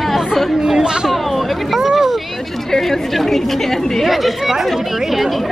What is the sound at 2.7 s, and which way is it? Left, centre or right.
A woman's voice, centre.